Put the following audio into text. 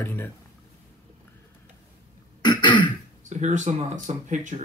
It. So here's some pictures.